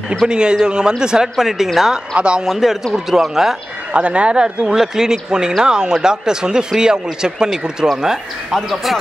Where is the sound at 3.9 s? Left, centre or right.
Right.